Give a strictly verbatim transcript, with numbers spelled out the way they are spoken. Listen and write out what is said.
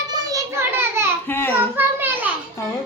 ಹಾ. ಮೇಲೆ. ಹೌದು.